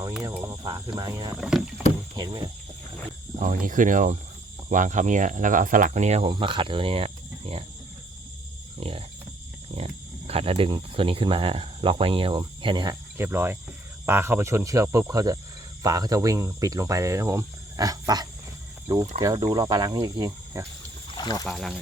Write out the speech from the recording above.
เอาอย่างนี้นะผมเอาฝาขึ้นมาอย่างนี้นะ เห็นไหม เอาอันนี้ขึ้นนะครับผม วางคำนี้แล้วก็เอาสลักตัวนี้นะผมมาขัดตัวนี้เนี่ย ขัดแล้วดึงตัวนี้ขึ้นมาล็อกไว้อย่างนี้ครับผมแค่นี้ฮะเรียบร้อยปลาเข้าไปชนเชือกปุ๊บเขาจะฝาเขาจะวิ่งปิดลงไปเลยนะผมอ่ะไป ดูเดี๋ยวดูรอบปลาลังนี่อีกที รอบปลาลัง.